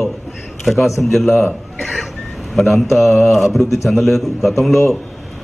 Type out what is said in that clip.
ప్రకాశం జిల్లా మరి అంత అభివృద్ధి చెందలేదు. గతంలో.